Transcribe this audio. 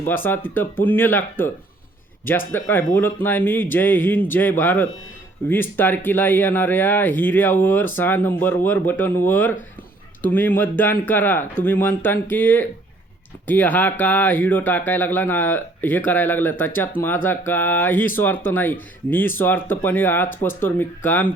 बसा, तिथं पुण्य लागतं. जास्त काय बोलत नाही मी. जय हिंद, जय भारत. 20 तारखेला येणाऱ्या हिऱ्यावर 6 नंबरवर बटनवर तुम्ही मतदान करा. तुम्ही म्हणता की की हा का हिडो टाकायला लागला ना, हे करायला लागलं, त्याच्यात माझा काही स्वार्थ नाही. निस्वार्थपणे आजपासून मी काम.